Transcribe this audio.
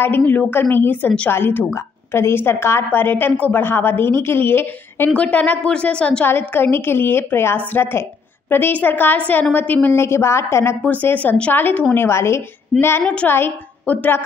Riding local में ही संचालित होगा। प्रदेश सरकार पर्यटन को बढ़ावा देने के लिए इनको टनकपुर से संचालित करने के लिए प्रयासरत है। प्रदेश सरकार से अनुमति मिलने के बाद टनकपुर से संचालित होने वाले नैनो ट्राइक।